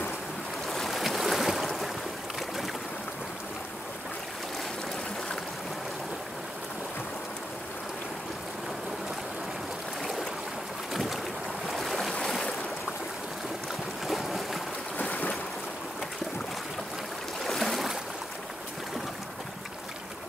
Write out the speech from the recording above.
(no speech)